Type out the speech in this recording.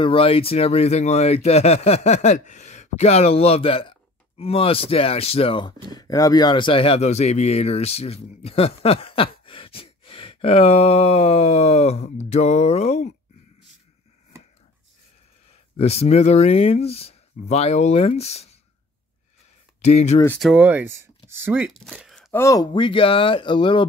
Rights and everything like that. Gotta love that mustache, though. And I'll be honest, I have those aviators. Oh, Doro. The Smithereens. Violence. Dangerous Toys. Sweet. Oh, we got a little